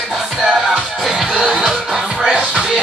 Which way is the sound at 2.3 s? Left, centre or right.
Right.